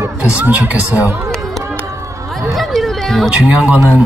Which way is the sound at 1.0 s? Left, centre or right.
Right.